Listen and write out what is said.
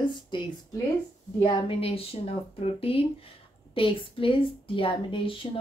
Takes place, deamination of protein takes place, deamination